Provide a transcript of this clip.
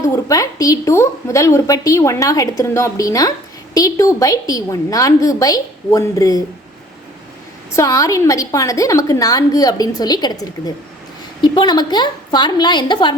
உறுப்பை T2, முதல் உறுப்பை T1ஆக எடுத்திருந்தோம் அப்படின்னா T2 by T1, 4 by 1. So ஆரின் மதிப்பானது நமக்கு 4 அப்படின்னு சொல்லி கிடச்சிருக்குது. இப்போ நமக்கு ஃபார்முலா எந்த ஃபார்முலா?